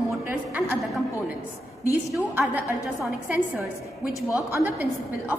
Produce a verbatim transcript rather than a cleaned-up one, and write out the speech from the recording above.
Motors and other components. These two are the ultrasonic sensors which work on the principle of